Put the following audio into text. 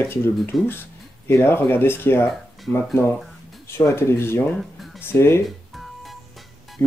Active le Bluetooth. Et là, regardez ce qu'il y a maintenant sur la télévision, c'est